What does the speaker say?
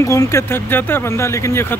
घूम के थक जाता है बंदा, लेकिन ये।